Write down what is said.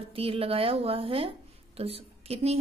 तीर लगाया हुआ है, तो कितनी?